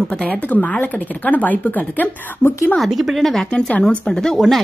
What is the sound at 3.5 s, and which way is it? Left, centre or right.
Speech, left.